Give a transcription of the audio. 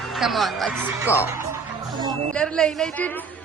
Come on, let's go. എല്ലാവരും ലൈനായിട്ട്.